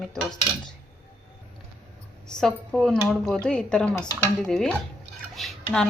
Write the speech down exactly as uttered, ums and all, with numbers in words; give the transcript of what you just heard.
ತೋರಿಸ್ತೀನಿ ರೀ. ಸೊಪ್ಪು ನೋಡ್ಬೋದು, ಈ ಥರ ಮಸ್ಕೊಂಡಿದ್ದೀವಿ. ನಾನು.